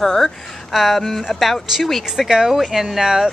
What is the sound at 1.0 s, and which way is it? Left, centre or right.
Speech, centre.